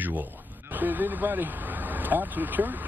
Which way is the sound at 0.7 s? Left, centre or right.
Right.